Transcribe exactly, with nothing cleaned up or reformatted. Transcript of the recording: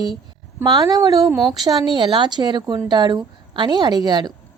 మానవుడు మోక్షాన్ని ఎలా చేరుకుంటాడు అని అడిగాడు.